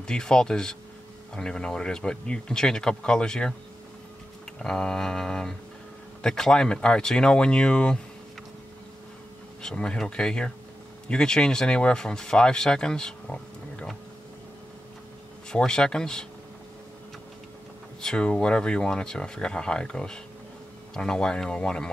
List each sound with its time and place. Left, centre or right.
0.0 s speech: centre
4.6 s speech: centre
9.6 s speech: centre
15.5 s speech: centre
18.0 s speech: centre